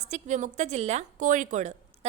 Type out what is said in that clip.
Plastic വിമുക്ത ജില്ല കോഴിക്കോട്.